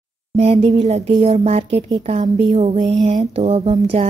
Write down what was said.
मेहंदी भी लग गई और मार्केट के काम भी हो गए हैं। तो अब हम जा